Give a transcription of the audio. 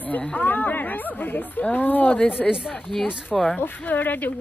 Yeah. Oh, this is used for.